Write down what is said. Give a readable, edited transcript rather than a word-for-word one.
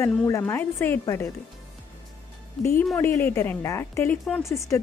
மூலமாக இது செயற்படுது. டிமோடுலேட்டர் என்றால் டெலிஃபோன் சிஸ்டத்தை.